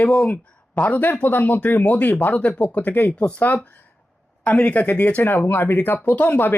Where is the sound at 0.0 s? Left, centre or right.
Left.